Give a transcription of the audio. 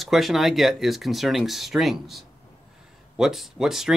Question I get is concerning strings. What string?